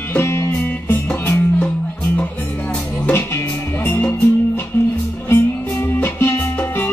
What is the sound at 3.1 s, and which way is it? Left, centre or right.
Music, left.